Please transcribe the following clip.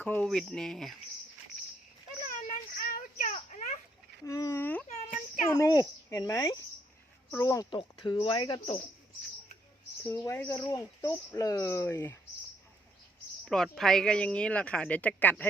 โควิดนี่ ก็นอนมันเอาเจาะนะ อืม นอนมันเจาะ ดูเห็นไหม ร่วงตกถือไว้ก็ตก ถือไว้ก็ร่วงตุ๊บเลย ปลอดภัยก็อย่างนี้แหละค่ะ เดี๋ยวจะกัดให้